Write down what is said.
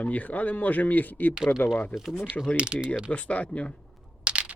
Їх, але можемо їх і продавати, тому що горіхів є достатньо.